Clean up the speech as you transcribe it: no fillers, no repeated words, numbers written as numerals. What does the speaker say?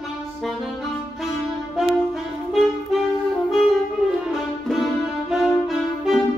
(no speech)